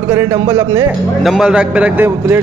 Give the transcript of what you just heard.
करें डंबल अपने dumbbell rack पे रख दे प्लेट।